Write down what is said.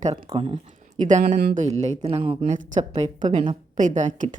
ഇറക്കണം. ഇതങ്ങനെ എന്തും ഇല്ല. ഇത് ഞങ്ങൾ നെച്ചപ്പ എപ്പോൾ വേണം അപ്പം ഇതാക്കിയിട്ട്.